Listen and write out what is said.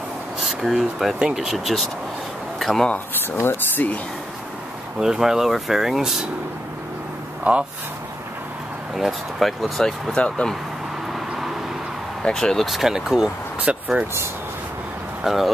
Screws, but I think it should just come off. So let's see. Well, there's my lower fairings off, and that's what the bike looks like without them. Actually, it looks kind of cool, except for it's, I don't know, it